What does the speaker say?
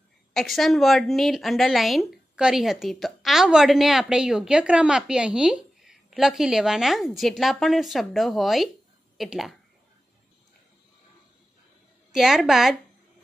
Action વર્ડની underline કરી હતી. તો આ વર્ડને આપણે યોગ્ય ક્રમ આપી અહીં લખી લેવાના, જેટલા પણ શબ્દો હોય એટલા. ત્યારબાદ.